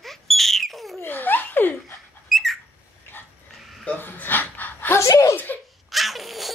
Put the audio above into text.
Coffee.